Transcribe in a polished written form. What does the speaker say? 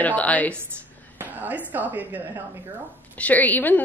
Of the iced. Iced coffee is gonna help me, girl. Sure, even.